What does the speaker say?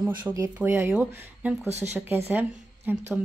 A mosógép olyan jó, nem koszos a kezem, nem tudom.